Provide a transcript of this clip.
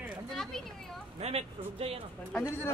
Happy new year. Ma'am एक रुक जाइए ना। अंजलि।